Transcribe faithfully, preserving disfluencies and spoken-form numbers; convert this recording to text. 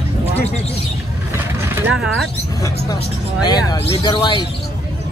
Wow. Lahat? O, ayan. Ayan, oh, liver white.